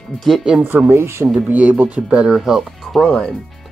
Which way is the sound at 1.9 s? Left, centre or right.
Right.